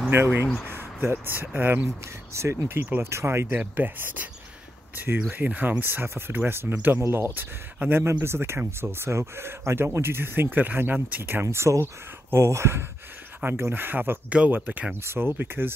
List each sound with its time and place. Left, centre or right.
0.1 s speech: right
2.3 s speech: right
3.4 s speech: right
7.0 s speech: right
11.4 s speech: right
13.4 s speech: right